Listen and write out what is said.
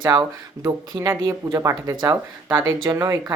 চাও, দক্ষিণা দিয়ে পুজো পাঠাতে চাও, তাদের জন্য এখানে।